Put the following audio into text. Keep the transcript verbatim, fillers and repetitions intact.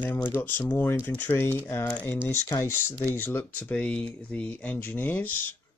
Then we've got some more infantry. Uh, in this case, these look to be the engineers.